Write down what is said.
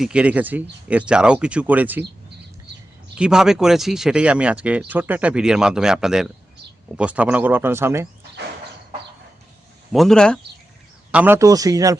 টিকে রেখেছি, এর চারাও কিছু করেছি। কিভাবে করেছি সেটাই আমি আজকে ছোট্ট একটা ভিডিওর মাধ্যমে আপনাদের উপস্থাপনা করবো আপনাদের সামনে। বন্ধুরা, আমরা তো সিজনাল